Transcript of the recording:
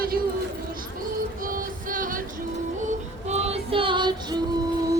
Грушку посаджу, посаджу.